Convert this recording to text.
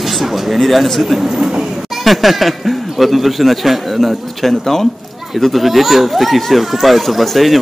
Супа, и они реально сытные. Вот мы пришли на Чайнатаун, и тут уже дети такие все купаются в бассейне.